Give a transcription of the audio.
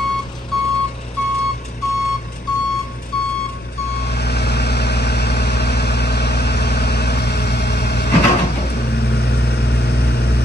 (no speech)